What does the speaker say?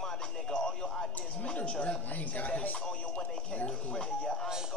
Nigga, all your ideas I wonder where Wayne got his lyrical.